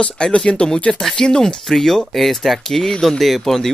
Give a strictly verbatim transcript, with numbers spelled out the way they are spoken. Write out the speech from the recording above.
Ahí lo siento mucho, está haciendo un frío, este, aquí donde, por donde